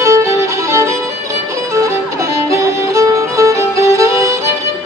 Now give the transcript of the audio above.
(no speech)